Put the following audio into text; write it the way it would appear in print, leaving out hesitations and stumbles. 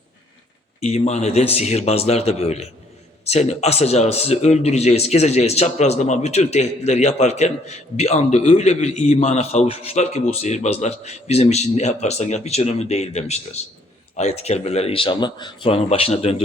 İman eden sihirbazlar da böyle. Seni asacağız, sizi öldüreceğiz, keseceğiz, çaprazlama bütün tehditleri yaparken bir anda öyle bir imana kavuşmuşlar ki bu sihirbazlar bizim için ne yaparsan yap hiç önemli değil demişler. Ayet-i kerimeleri inşallah Kur'an'ın başına döndü.